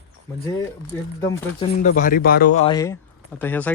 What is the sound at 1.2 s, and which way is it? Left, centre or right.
Speech, centre.